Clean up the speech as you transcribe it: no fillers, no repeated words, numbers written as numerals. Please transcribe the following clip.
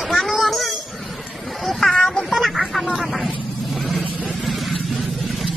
Ngano yan na? Ipa dito na ko ang kamera ba?